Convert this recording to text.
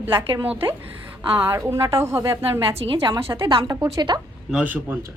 ব্ল্যাকের মধ্যে, আর ওড়নাটাও হবে আপনার ম্যাচিংয়ে জামার সাথে। দামটা পড়ছে এটা 950।